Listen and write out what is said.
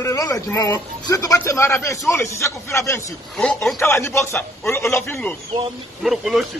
Ló lẹ̀ jùmọ̀ wọn. Ṣé tó bá tẹ̀ máa ra Benz, ó lè ṣiṣẹ́ kó fi ra Benz? Òun káwa ní boxer, ó lọ fi ń lò. Mo rò pé ló ṣe.